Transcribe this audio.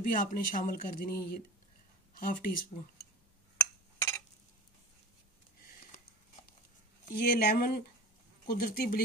भी आपने शामिल कर देनी है, ये हाफ टी स्पून। ये लेमन कुदरती।